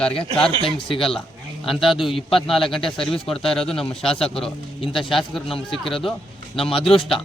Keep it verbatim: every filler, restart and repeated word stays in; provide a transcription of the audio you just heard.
ಕಾರ್ಗೆ car time ಸಿಗಲ್ಲ. ಅಂಥದ್ದು ಇಪ್ಪತ್ನಾಲ್ಕು ಗಂಟೆ ಸರ್ವಿಸ್ ಕೊಡ್ತಾ ಇರೋದು ನಮ್ಮ ಶಾಸಕರು. ಇಂಥ ಶಾಸಕರು ನಮ್ಗೆ ಸಿಕ್ಕಿರೋದು ನಮ್ಮ ಅದೃಷ್ಟ.